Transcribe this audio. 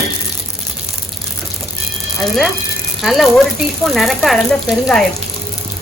அதில் நல்லா 1 டீஸ்பூன் நிறக்க அளந்த பெருங்காயம்.